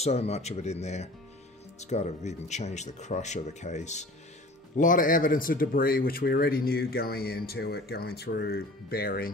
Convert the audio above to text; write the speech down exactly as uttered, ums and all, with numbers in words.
So much of it in there. It's got to have even changed the crush of the case. A lot of evidence of debris, which we already knew going into it, going through bearing.